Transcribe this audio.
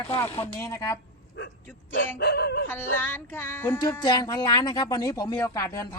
ก็คนนี้นะครับ จุ๊บแจงพันล้านค่ะ คุณจุ๊บแจงพันล้านนะครับ วันนี้ผมมีโอกาสเดินทาง